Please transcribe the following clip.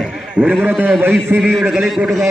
ഒരു പുറത്ത് YCBയുടെ കളിക്കൂട്ടുകാർ.